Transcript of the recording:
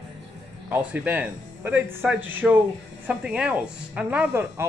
Aussie band. But I decided to show something else, another